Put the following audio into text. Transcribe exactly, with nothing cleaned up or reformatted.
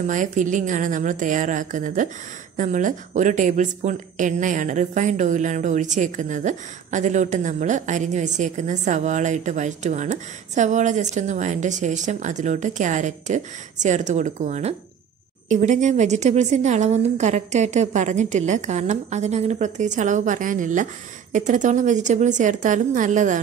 Filling ആണ് നമ്മൾ തയ്യാറാക്കുന്നത്. നമ്മൾ ഒരു ടേബിൾ സ്പൂൺ എണ്ണയാണ്, റിഫൈൻഡ് ഓയിലാണ് ഇവിടെ ഒഴിച്ചേക്കുന്നത്. അതിലോട്ട് നമ്മൾ അരിഞ്ഞു വെച്ചേക്കുന്ന സവാള ഇട്ട് വഴറ്റുവാണ്. സവാള ജസ്റ്റ് ഒന്ന് വഴണ്ട ശേഷം അതിലോട്ട് ക്യാരറ്റ് ചേർത്ത് കൊടുക്കുവാണ്. ഇവിടെ ഞാൻ വെജിറ്റബിൾസിന്റെ അളവൊന്നും കറക്റ്റായിട്ട് പറഞ്ഞിട്ടില്ല, കാരണം അതിനങ്ങനെ പ്രത്യേകിച്ച് അളവ് പറയാനില്ല. എത്രത്തോളം വെജിറ്റബിൾ ചേർത്താലും നല്ലതാണ്.